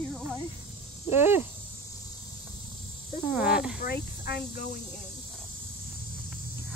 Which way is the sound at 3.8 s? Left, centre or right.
Left.